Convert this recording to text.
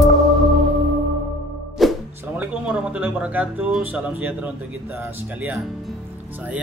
Assalamualaikum warahmatullahi wabarakatuh. Salam sejahtera untuk kita sekalian. Saya